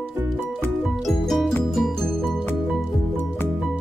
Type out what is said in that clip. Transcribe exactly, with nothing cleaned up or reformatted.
(no speech)